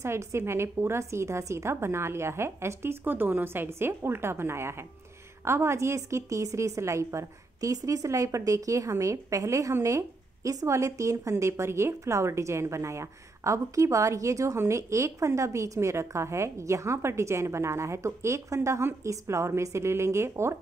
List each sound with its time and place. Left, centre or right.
0.0 s a woman's voice: right